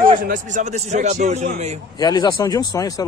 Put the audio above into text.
Hoje nós precisava desse jogador hoje no meio. Realização de um sonho, você é